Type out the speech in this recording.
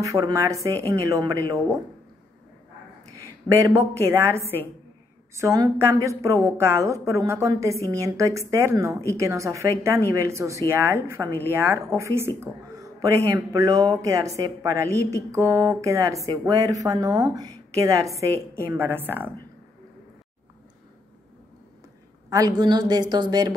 Transformarse en el hombre lobo. Verbo quedarse. Son cambios provocados por un acontecimiento externo y que nos afecta a nivel social, familiar o físico. Por ejemplo, quedarse paralítico, quedarse huérfano, quedarse embarazado. Algunos de estos verbos.